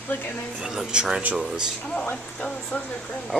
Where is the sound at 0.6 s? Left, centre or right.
Centre.